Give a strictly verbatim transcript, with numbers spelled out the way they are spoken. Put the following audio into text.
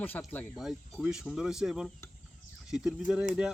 স্বাদ লাগে? ভাই, খুবই সুন্দর হয়েছে এবং শীতের ভিতরে এটা।